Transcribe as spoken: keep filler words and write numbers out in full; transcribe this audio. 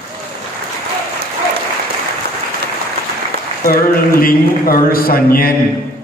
二零二三年。